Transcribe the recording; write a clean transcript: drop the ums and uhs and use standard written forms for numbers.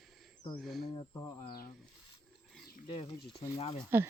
Tôi giờ này to à, đây không chỉ cho nhà vậy.